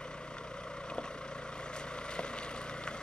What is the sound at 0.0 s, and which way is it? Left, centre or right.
Vehicle, left.